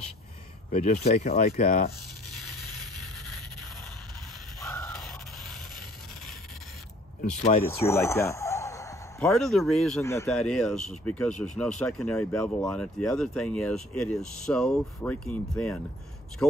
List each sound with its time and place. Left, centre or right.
0.7 s speech: left
2.6 s music: centre
4.6 s crow: centre
7.6 s a sound: centre
9.3 s speech: centre